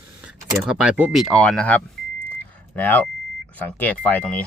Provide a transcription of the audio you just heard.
เสียบเข้าไปปุ๊บบิด on นะครับ แล้วสังเกตไฟตรงนี้